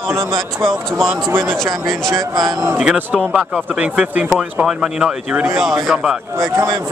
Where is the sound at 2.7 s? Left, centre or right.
Centre.